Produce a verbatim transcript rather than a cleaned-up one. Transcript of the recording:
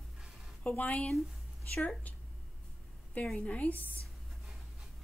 Hawaiian shirt. Very nice.